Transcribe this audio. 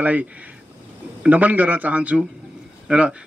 नमन गर्न चाहन्छु र।